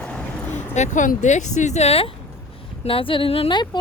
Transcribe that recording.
এখন দেখছি যে নাজেরিনও নাই।